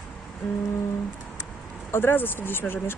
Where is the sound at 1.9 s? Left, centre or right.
Left.